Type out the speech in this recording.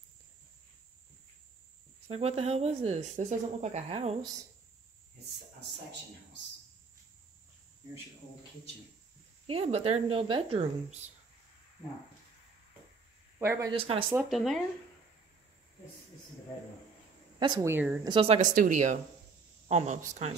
It's like, what the hell was this? This doesn't look like a house. It's a section house. Here's your old kitchen. Yeah, but there are no bedrooms. No. Well, everybody just kind of slept in there? This is the bedroom. That's weird. So it's like a studio. Almost, kind of.